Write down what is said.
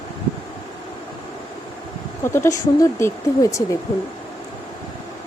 কতটা সুন্দর দেখতে হয়েছে দেখুন।